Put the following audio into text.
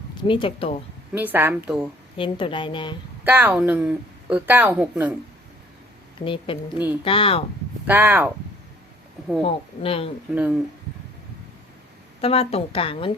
มีจักตัว มีสามตัว เห็นตัวใดแน่ 91 เออ 961 อันนี้เป็น นี่ 9 9 6 6 1 1 แต่ว่าตรงกลางมัน